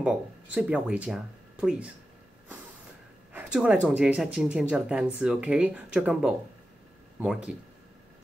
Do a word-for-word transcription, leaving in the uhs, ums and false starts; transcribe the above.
所以不要回家，please。最后来总结一下今天教的单词，OK？足恐怖，Morky。